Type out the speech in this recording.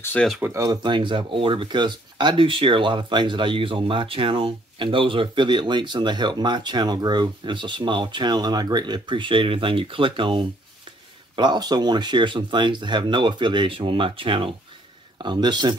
Success with other things I've ordered, because I do share a lot of things that I use on my channel, and those are affiliate links and they help my channel grow. And it's a small channel, and I greatly appreciate anything you click on. But I also want to share some things that have no affiliation with my channel. This simply